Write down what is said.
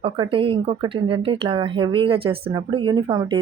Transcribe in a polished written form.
ఇంకొకటి ఏంటంటే ఇట్లా హెవీగా చేస్తున్నప్పుడు యూనిఫామిటీ.